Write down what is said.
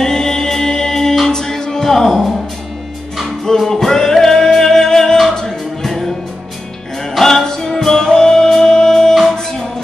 Is long for the world to live, and I'm so lonesome.